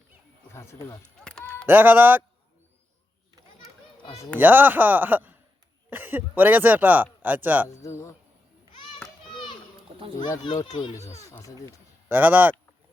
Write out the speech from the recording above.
দেখা যাক। ইয়া, পড়ে গেছে একটা। আচ্ছা। দেখা যাক।